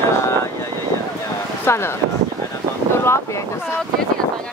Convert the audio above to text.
算了，都录到别人就算。接近的时候应该。